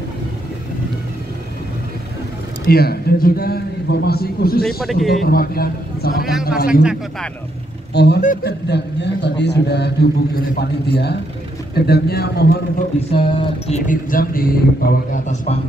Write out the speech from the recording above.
Iya, dan juga informasi khusus untuk perwakilan Kecamatan Ngrayun. Mohon kendangnya tadi sudah dihubungi oleh panitia. Kendangnya mohon untuk bisa dipinjam dibawa ke atas panggung.